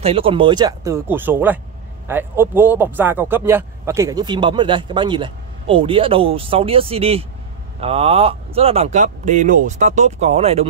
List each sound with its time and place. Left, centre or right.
0.0 s a man's voice: centre